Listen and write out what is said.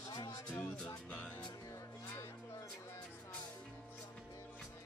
To the light.